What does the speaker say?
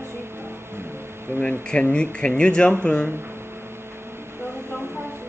수 있다. 그러면 can you jump는? 너는 점프할 수.